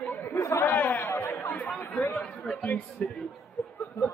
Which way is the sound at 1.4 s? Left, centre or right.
Left.